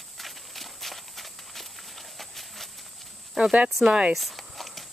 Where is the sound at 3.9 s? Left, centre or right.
Centre.